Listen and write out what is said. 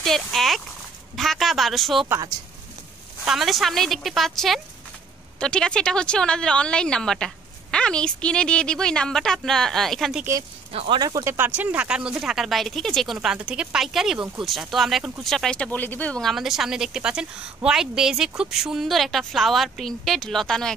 1, Dhaka 1205। তো আমাদের সামনেই দেখতে পাচ্ছেন। তো ঠিক আছে, এটা হচ্ছে ওনাদের অনলাইন নাম্বারটা। হ্যাঁ, আমি স্ক্রিনে দিয়ে দিব এই নাম্বারটা, আপনারা এখান থেকে অর্ডার করতে পারছেন ঢাকার মধ্যে, ঢাকার বাইরে থেকে, যে কোনো প্রান্ত থেকে, পাইকারি এবং খুচরা। তো আমরা এখন খুচরা প্রাইসটা বলে দিব। এবং আমাদের সামনে দেখতে পাচ্ছেন হোয়াইট বেজে খুব সুন্দর একটা ফ্লাওয়ার প্রিন্টেড লতানো।